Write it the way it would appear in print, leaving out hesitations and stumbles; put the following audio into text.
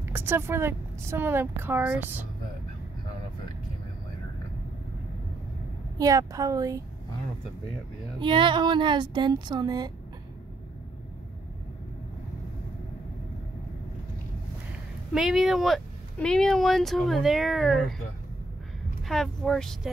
Except for some of the cars. Except for the vet. I don't know if it came in later. Yeah, probably. I don't know if the van, yeah. Yeah, that one has dents on it. Maybe the ones over there have worse dents.